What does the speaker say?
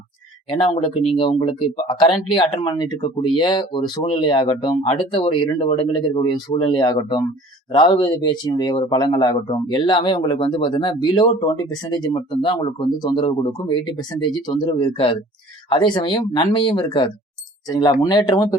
ஏன்னா உங்களுக்கு இப்போ கரண்ட்லி அட்டன் பண்ணிட்டு இருக்கக்கூடிய ஒரு சூழ்நிலை ஆகட்டும், அடுத்த ஒரு 2 வருடங்களுக்கு இருக்கக்கூடிய சூழ்நிலை ஆகட்டும், ராகுகேது பயிற்சியினுடைய ஒரு பலன்களாகட்டும், எல்லாமே உங்களுக்கு வந்து பார்த்தீங்கன்னா பிலோ 20% மட்டும்தான் உங்களுக்கு வந்து தொந்தரவு கொடுக்கும். 80% தொந்தரவு இருக்காது. அதே சமயம் நன்மையும் இருக்காது. சரிங்களா? முன்னேற்றமும்.